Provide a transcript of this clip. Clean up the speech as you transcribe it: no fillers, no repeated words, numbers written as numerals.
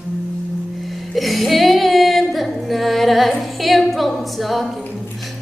In the night I hear 'em talking.